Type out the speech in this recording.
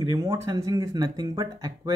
Remote sensing is nothing but